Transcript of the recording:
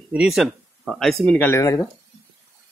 Risen. हाँ, ऐसे में निकाल लेना।